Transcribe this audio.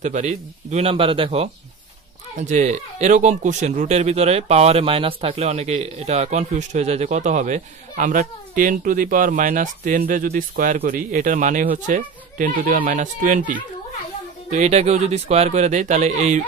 পারি। 2 নাম্বারে দেখো যে এরকম কোশ্চেন রুটের ভিতরে পাওয়ারে মাইনাস থাকলে অনেকে এটা কনফিউজড হয়ে যায় যে কত হবে। আমরা 10 to the power minus 10 রে যদি স্কোয়ার করি, এটার মানে হচ্ছে 10 to the power minus 20। তো এটাকেও যদি স্কোয়ার করে দেই তাহলে এই